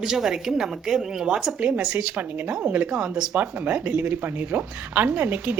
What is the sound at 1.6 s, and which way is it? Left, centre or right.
Speech, right.